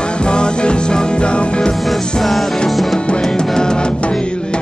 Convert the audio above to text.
My heart is hung down with the saddest of rain that I'm feeling.